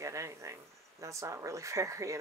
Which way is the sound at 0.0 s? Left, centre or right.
Right.